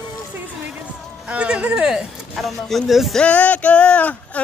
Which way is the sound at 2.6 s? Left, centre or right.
Centre.